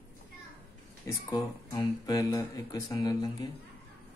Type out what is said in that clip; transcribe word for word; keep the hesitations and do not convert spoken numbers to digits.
इसको हम पहला इक्वेशन ले लेंगे।